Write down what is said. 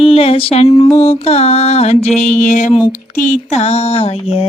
Shanmuga Jaya முக்திதாயக.